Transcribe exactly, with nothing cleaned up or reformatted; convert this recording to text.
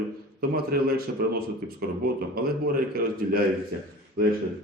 То матері легше переносити б скорботу, але горе, яке розділяється, легше.